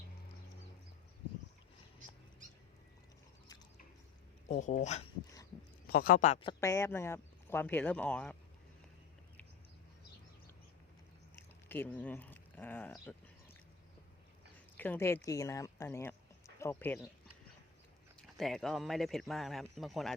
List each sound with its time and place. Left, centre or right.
4.4 s speech: left; by 8.4 s centre
11.7 s speech: centre
14.8 s speech: centre
18.2 s speech: centre